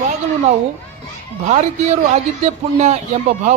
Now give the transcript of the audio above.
ಯಾವಾಗಲೂ ನಾವು ಭಾರತೀಯರು ಆಗಿದ್ದೇ ಪುಣ್ಯ ಎಂಬ ಭಾವ.